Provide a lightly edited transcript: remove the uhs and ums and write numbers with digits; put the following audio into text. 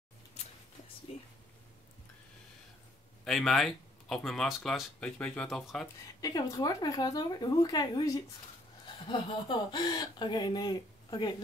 Leslie. 1 mei, op mijn masterclass. Weet je een beetje waar het over gaat? Ik heb het gehoord, waar gaat het over? Hoe, kijk, hoe ziet... Oké, nee. Oké.